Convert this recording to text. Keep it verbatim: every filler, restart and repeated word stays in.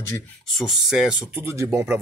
Sucesso, tudo de bom para